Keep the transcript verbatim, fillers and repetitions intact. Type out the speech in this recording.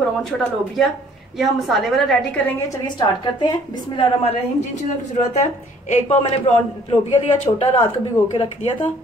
Brown छोटा लोबिया, यह हम मसाले वाला रेडी करेंगे। चलिए स्टार्ट करते हैं। बिस्मिल्लाहिर्रहमानिर्रहीम। जिन चीज़ों की ज़रूरत है, एक पाव मैंने ब्राउन लोबिया लिया छोटा, रात को भिगो के रख दिया था।